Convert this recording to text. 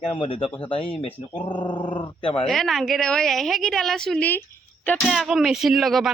মই দেউতাক কৈছে, তাই মেচিন কুৰকে মাৰে। এ নাংগে দে ঐ, সেইকেইডালে চুলি, তাতে আকৌ মেচিন লগাবা।